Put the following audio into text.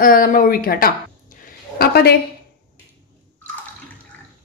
നമ്മൾ ഒഴിക്കാം കേട്ടോ. അപ്പം അതെ.